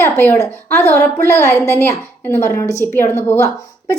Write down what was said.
അപ്പയോട്, അത് ഉറപ്പുള്ള കാര്യം തന്നെയാ എന്ന് പറഞ്ഞുകൊണ്ട് ചിപ്പി അവിടെ നിന്ന് പോവുക. അപ്പൊ.